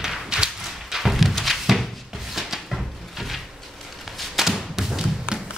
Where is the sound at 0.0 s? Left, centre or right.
Centre.